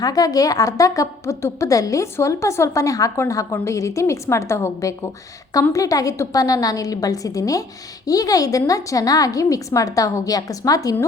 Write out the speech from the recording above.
ಹಾಗಾಗಿ ಅರ್ಧ ಕಪ್ ತುಪ್ಪದಲ್ಲಿ ಸ್ವಲ್ಪ ಸ್ವಲ್ಪನೇ ಹಾಕ್ಕೊಂಡು ಹಾಕ್ಕೊಂಡು ಈ ರೀತಿ ಮಿಕ್ಸ್ ಮಾಡ್ತಾ ಹೋಗಬೇಕು. ಕಂಪ್ಲೀಟಾಗಿ ತುಪ್ಪನ ನಾನಿಲ್ಲಿ ಬಳಸಿದ್ದೀನಿ. ಈಗ ಇದನ್ನು ಚೆನ್ನಾಗಿ ಮಿಕ್ಸ್ ಮಾಡ್ತಾ ಹೋಗಿ. ಅಕಸ್ಮಾತ್ ಇನ್ನೂ